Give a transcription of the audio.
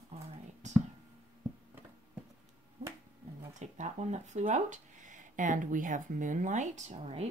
All right. And we'll take that one that flew out. And we have Moonlight. All right.